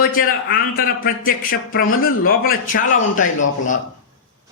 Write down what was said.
గోచర ఆంతర ప్రత్యక్ష ప్రమలు లోపల చాలా ఉంటాయి లోపల.